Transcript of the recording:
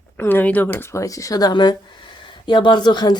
No i dobra, słuchajcie, siadamy. Ja bardzo chętnie.